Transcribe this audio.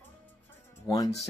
1.